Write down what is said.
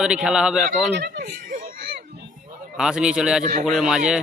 খেলা হবে এখন। হাঁস নিয়ে চলে যাচ্ছে পুকুরের মাঝে।